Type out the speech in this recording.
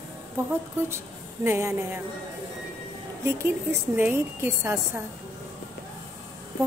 बहुत कुछ नया नया, लेकिन इस नए के साथ साथ।